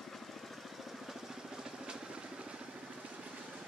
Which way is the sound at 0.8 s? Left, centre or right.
Centre.